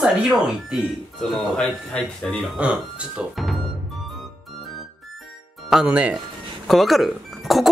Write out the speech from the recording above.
さ、理論言っていい？その入ってきた理論。うん、ちょっと。あのね、これわかる？ここ。